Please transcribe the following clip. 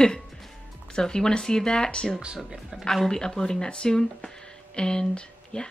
So if you want to see that, You look so good in that picture. I will be uploading that soon. And yeah.